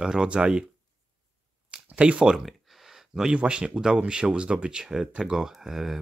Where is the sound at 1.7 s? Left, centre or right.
Right.